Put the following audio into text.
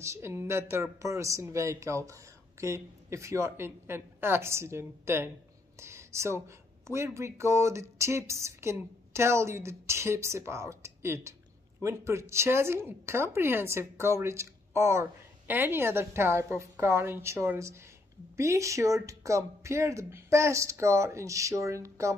Another person vehicle, okay, if you are in an accident then. So where we go, the tips, we can tell you the tips about it. When purchasing comprehensive coverage or any other type of car insurance, be sure to compare the best car insurance.